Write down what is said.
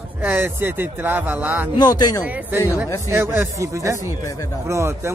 É, se tem trava, alarme. Não, tem não. Tem não, né? É simples. É simples, né? É simples, é verdade. Pronto.